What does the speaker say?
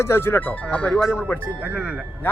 ചോദിച്ചില്ല കേട്ടോ, ആ പരിപാടി നമ്മൾ പഠിച്ചില്ല. ഇല്ല.